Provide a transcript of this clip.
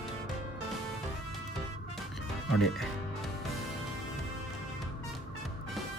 あれ。